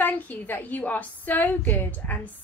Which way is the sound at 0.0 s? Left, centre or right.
Left.